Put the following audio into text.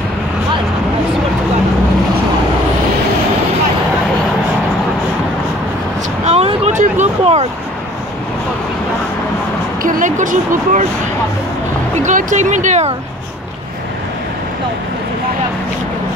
I want to go to Blue Park. Can I go to Blue Park? You gotta take me there. No, because you're not.